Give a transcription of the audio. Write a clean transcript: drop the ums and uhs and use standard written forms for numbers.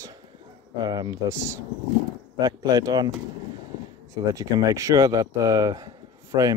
This back plate on so that you can make sure that the frame